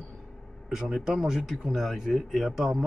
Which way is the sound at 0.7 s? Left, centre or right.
Centre.